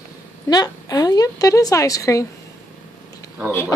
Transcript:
No. Oh, yep, that is ice cream. Oh,